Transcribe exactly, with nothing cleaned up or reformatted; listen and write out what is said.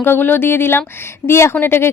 লঙ্কাগুলো দিয়ে দিলাম। দিয়ে এখন এটাকে।